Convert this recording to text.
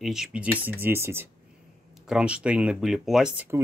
HP 1010 кронштейны были пластиковые.